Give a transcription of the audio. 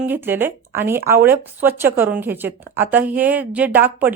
घेतलेले आणि आवळे स्वच्छ करून घ्यायचेत. आता हे जे डाग पडले.